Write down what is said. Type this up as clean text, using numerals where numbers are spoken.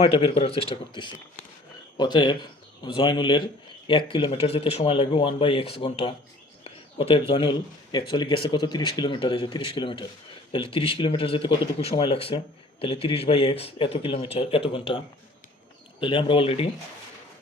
সময়টা বের করার চেষ্টা করতেছি। অতএব জয়নুলের 1 কিলোমিটার যেতে সময় লাগবে 1/x ঘন্টা। অতএব জয়নুল অ্যাকচুয়ালি গেছে কত? 30 কিলোমিটার। এই যে 30 কিলোমিটার। তাহলে 30 কিলোমিটার যেতে কতটুকু সময় লাগছে? তাহলে 30/x এত কিলোমিটার, এত ঘন্টা। তাহলে আমরা অলরেডি